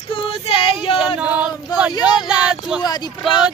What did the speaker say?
Scuse, io non voglio la tua di.